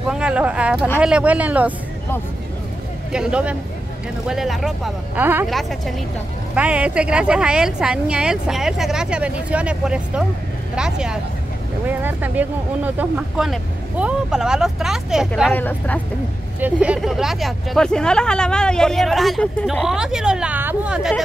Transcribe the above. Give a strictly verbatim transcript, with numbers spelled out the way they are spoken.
Póngalo, ah, para no se le vuelen los... Los. Que no me, que me huele la ropa, va. Ajá. Gracias, Chelita. Vaya, este gracias a Elsa, niña Elsa. Niña Elsa, gracias, bendiciones por esto. Gracias. Le voy a dar también un, unos dos mascones. Oh, para lavar los trastes. Para que lave los trastes. Sí, es cierto, gracias, Chelita. Por si no los ha lavado, ya lleva. Por si no los ha... No, si los lavo antes de